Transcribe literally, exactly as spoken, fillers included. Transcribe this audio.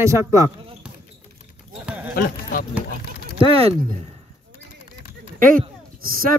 Shot clock. Wala, stop. ten, eight, seven.